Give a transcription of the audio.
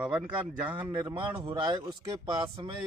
भवन का जहां निर्माण हो रहा है उसके पास में।